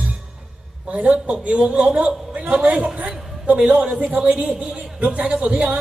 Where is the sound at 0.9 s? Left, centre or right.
Right.